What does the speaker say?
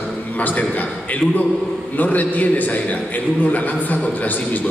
más cerca. El 1 no retiene esa ira, el 1 la lanza contra sí mismo.